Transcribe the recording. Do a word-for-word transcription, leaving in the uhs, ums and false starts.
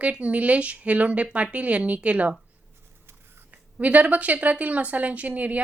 निलेश हेलोंडे पाटील यांनी केलं. विदर्भ क्षेत्रातील मसाल्यांची निर्यात.